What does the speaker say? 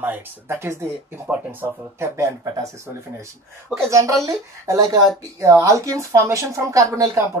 Amides. That is the importance of Tebbe and Petasis olefination. Okay, generally like alkenes formation from carbonyl compound.